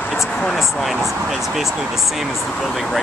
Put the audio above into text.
Its cornice line is basically the same as the building right